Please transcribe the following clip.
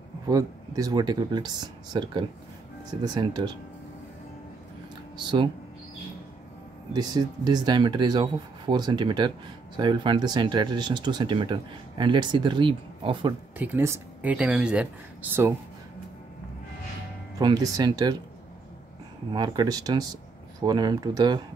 For this vertical plates circle, this is the center. So this diameter is of 4 centimeter. So I will find the center at a distance 2 centimeter. And let's see the rib of a thickness 8 mm is there. So from this center, mark a distance 4 mm to the